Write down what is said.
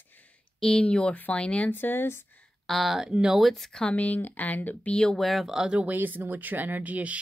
in your finances. Know it's coming and be aware of other ways in which your energy is